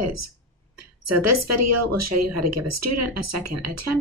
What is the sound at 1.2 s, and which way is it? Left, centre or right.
Speech, right.